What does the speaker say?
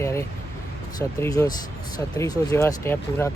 અત્યારે 3700 જેવા સ્ટેપ પૂરા.